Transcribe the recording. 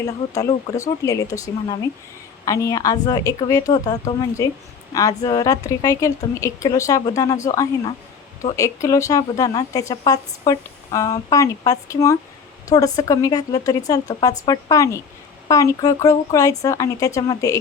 होता, लवकरच उठलेले तशी म्हणा मी. आणि आज एक वेत होता, तो म्हणजे आज रात्री काय केलं तर मी 1 किलो साबुदाणा जो आहे ना, तो 1 किलो साबुदाणा त्याच्या 5 पट पाणी, 5 किंवा थोडंसं कमी घातलं तरी चालतं, 5 पट पाणी, पाणी खळखळ उकळायचं आणि त्याच्यामध्ये.